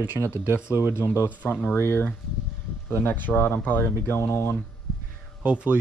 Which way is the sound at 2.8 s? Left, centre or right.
Left.